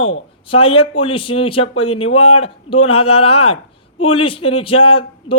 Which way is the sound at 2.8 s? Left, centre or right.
Left.